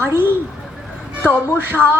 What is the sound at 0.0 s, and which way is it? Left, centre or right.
Speech, right.